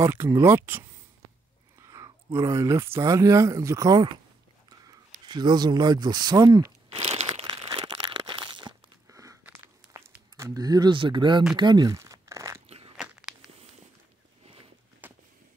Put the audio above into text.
Parking lot where I left Alia in the car. She doesn't like the sun. And here is the Grand Canyon.